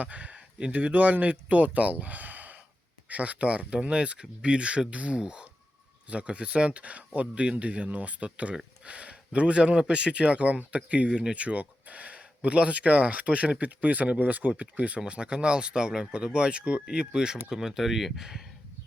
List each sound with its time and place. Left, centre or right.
0.0 s speech: right
0.9 s speech: right
5.1 s speech: right
11.4 s speech: right
17.5 s speech: centre